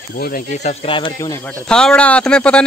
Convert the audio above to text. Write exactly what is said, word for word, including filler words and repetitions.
बोल रहे हैं कि सब्सक्राइबर क्यों नहीं बढ़ रहे। फावड़ा हाथ में पता नहीं।